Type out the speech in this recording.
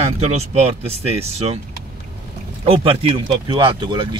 Lo sport stesso, o partire un po' più alto con la glicemia.